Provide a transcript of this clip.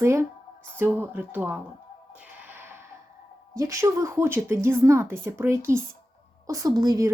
З цього ритуалу. Якщо ви хочете дізнатися про якісь особливі